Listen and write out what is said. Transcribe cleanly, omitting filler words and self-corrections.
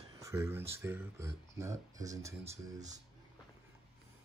Fragrance there, but not as intense as.